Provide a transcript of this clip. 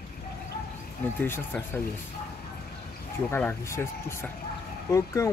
L'intelligence, la sagesse. Tu auras la richesse, tout ça. Aucun.